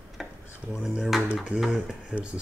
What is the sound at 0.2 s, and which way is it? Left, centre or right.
Dishes, centre.